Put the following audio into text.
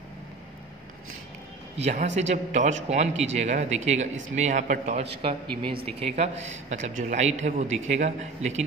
यहाँ से जब टॉर्च को ऑन कीजिएगा ना, देखिएगा इसमें यहाँ पर टॉर्च का इमेज दिखेगा, मतलब जो लाइट है वो दिखेगा, लेकिन।